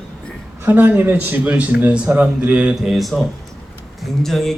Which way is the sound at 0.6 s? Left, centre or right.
Right.